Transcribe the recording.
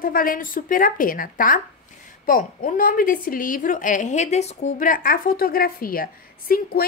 Tá valendo super a pena, tá? Bom, o nome desse livro é Redescubra a Fotografia, 50